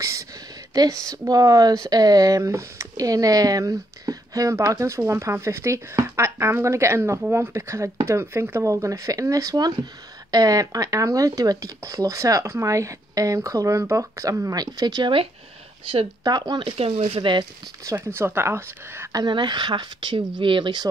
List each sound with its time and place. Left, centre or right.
0.0 s a sound: right
0.7 s speech: right
16.3 s speech: right
17.2 s speech: right
18.0 s speech: right
19.1 s speech: right